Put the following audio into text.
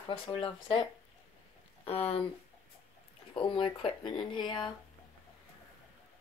Russell loves it. I've got all my equipment in here.